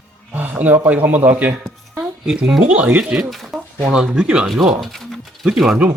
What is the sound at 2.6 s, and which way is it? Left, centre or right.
Speech, right.